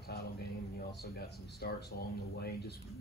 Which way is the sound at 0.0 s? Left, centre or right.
Left.